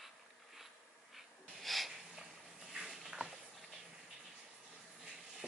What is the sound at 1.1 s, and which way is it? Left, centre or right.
Snort, centre.